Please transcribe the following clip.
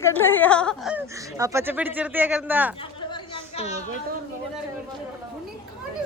അപ്പച്ച പിടിച്ചിർത്തിയേക്കെന്താ?